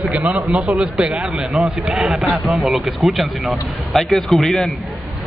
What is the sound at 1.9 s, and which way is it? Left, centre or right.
A man's voice, centre.